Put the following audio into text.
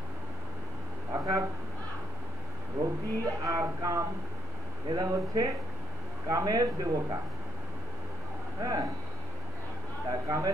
অর্থাৎ রতি আর কাম এরা হচ্ছে কামের দেবতা। হ্যাঁ, তা কামের।